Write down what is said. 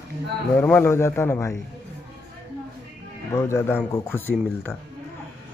Normal हो जाता ना भाई, बहुत ज़्यादा हमको खुशी मिलता।